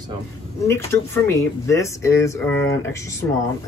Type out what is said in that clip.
So next up for me, this is an extra small.